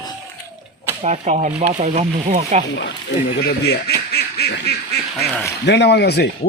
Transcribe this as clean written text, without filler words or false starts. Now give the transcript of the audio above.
কাকা হন মাথায় বন্ধ কাকা। দিয়ে দেন আমার কাছে।